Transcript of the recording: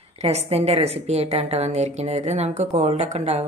രസത്തിന്റെ recipe ആയിട്ടാണ് കേട്ടോ വന്നിരിക്കുന്നത്. ഇത് നമുക്ക് കോൾഡൊക്കെ ഉണ്ടാവും.